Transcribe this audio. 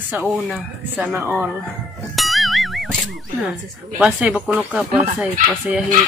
Sa una, sana all. Pasay ba kuno ka, pasay, pasayahin.